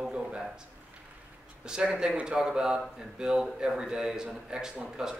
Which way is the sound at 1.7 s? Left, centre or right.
Centre.